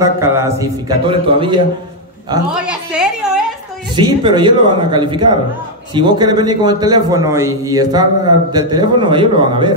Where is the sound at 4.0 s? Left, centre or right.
Centre.